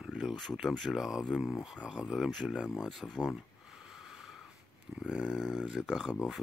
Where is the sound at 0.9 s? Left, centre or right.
Centre.